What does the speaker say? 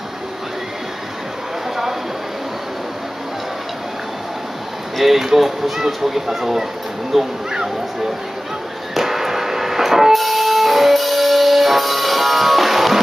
예, 이거 보시고 저기 가서 운동 많이 하세요.